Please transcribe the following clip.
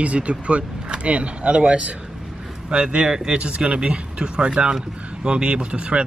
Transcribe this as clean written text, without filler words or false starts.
Easy to put in. Otherwise, right there, it's just gonna be too far down. You won't be able to thread.